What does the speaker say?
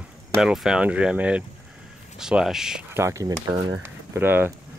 Metal foundry I made slash document burner. But